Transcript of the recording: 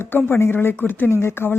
தர்க்கம் பண்ணுகிறவர்களை குறித்து நீங்கள் கவலை.